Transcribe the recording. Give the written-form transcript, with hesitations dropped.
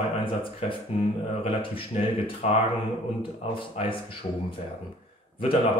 Einsatzkräften relativ schnell getragen und aufs Eis geschoben werden. Wird dann aber